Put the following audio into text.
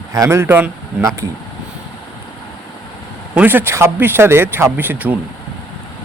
Hamilton নাকি। 1926 সালে 26শে June.